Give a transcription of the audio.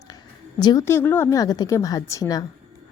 যেহেতু এগুলো আমি আগে থেকে ভাজছি না।